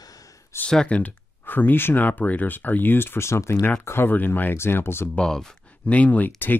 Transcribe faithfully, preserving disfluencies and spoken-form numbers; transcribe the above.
Second, Hermitian operators are used for something not covered in my examples above, namely taking